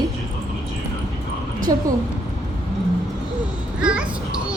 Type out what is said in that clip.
చెప్పు.